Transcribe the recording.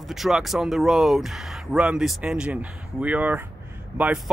The trucks on the road run this engine. We are by